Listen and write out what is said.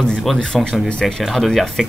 What's the function of this section? How does it affect